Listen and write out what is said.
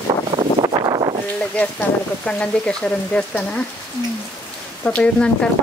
ಒಳ್ಳೆ ದೇವಸ್ಥಾನದಲ್ಲಿ ಕುತ್ಕೊಂಡು ನಂದಿಕೇಶ್ವರನ ದೇವಸ್ಥಾನ. ಪಾಪ ಇವ್ರು ನಾನು ಕರ್ಕೊಂಡು.